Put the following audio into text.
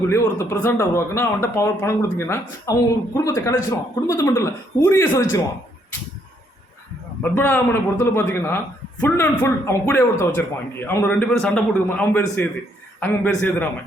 ஒருத்தர் பிரசிடண்ட்டாக உருவாக்குனா அவன்கிட்ட பணம் கொடுத்தீங்கன்னா அவன் ஒரு குடும்பத்தை கலைச்சிருவான். குடும்பத்தை மட்டும் இல்லை, ஊரையே சதைச்சிருவான். பத்மநாபனை பொறுத்தவரை பார்த்தீங்கன்னா full and full அவன் கூட ஒருத்தன் வச்சிருப்பான். இங்கே அவனை ரெண்டு பேரும் சண்டை போட்டு, அவன் பேர் சேது, அங்கே பேர் சேதுராமன்.